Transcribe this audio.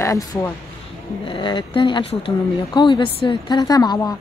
1000 واط، التاني 1800، قوي بس تلاتة مع بعض.